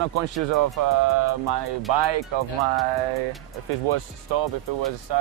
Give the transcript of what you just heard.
Not conscious of my bike, of my if it was stop, if it was start.